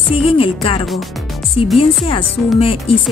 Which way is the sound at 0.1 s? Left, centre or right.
Left.